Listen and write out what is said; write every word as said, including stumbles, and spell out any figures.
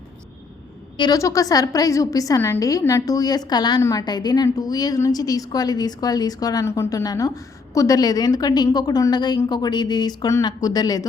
ఈరోజు ఒక సర్ప్రైజ్ చూపిస్తానండి. నా టూ ఇయర్స్ కల అనమాట ఇది. నేను టూ ఇయర్స్ నుంచి తీసుకోవాలి తీసుకోవాలి తీసుకోవాలి అనుకుంటున్నాను, కుదరలేదు. ఎందుకంటే ఇంకొకటి ఉండగా ఇంకొకటి ఇది తీసుకోవడం నాకు కుదరలేదు.